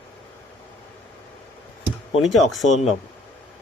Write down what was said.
องค์นี้จะออกโซนแบบ